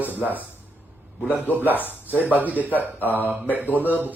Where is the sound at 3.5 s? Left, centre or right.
Right.